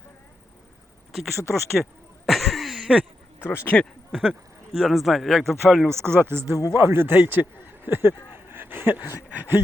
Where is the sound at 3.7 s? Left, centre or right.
Centre.